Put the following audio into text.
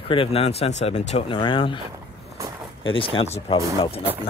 Decorative nonsense I've been toting around. Yeah, these candles are probably melting up.